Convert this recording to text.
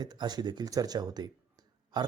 अशी देखील चर्चा होते.